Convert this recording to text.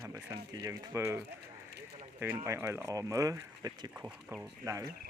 បើសិនជាយើងធ្វើទៅដើម្បីឲ្យល្អមើលពិតជាខុសគោលដៅ។